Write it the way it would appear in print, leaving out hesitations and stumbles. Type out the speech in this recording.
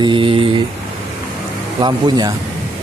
Di lampunya.